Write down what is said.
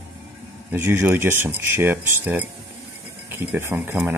There's usually just some chips that keep it from coming